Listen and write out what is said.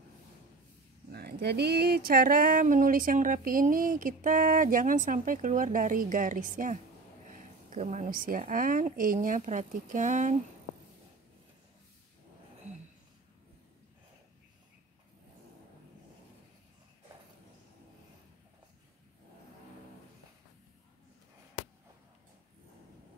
Nah, jadi cara menulis yang rapi ini kita jangan sampai keluar dari garis ya. Kemanusiaan, E-nya perhatikan.